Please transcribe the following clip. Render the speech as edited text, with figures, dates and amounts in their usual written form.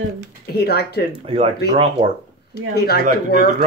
He liked to. He liked the grunt work. Yeah. He liked to work.